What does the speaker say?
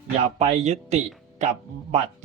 อย่าไปยึดติดกับบัตร